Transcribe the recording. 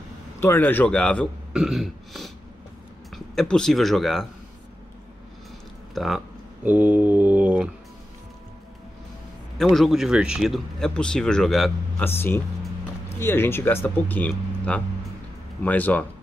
Torna jogável. É possível jogar, tá? É um jogo divertido, é possível jogar assim e a gente gasta pouquinho, tá? Mas ó,